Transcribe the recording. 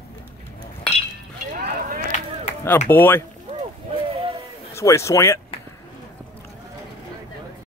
That a boy. That's the way to swing it.